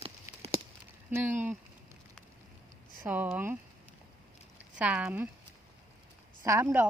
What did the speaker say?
หนึ่ง สอง สาม สามดอก